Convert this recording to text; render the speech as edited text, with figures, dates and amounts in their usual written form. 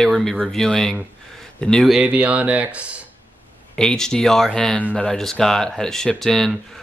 We're gonna be reviewing the new Avionix HDR hen that I just got, had it shipped in.